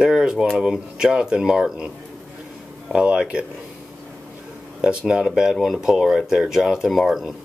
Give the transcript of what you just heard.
There's one of them, Jonathan Martin. I like it. That's not a bad one to pull right there, Jonathan Martin.